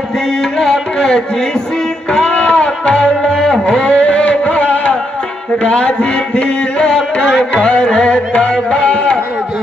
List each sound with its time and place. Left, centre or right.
0.4 s music: centre
2.1 s music: left
7.5 s music: left